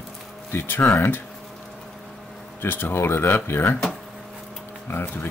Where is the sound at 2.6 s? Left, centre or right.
Left.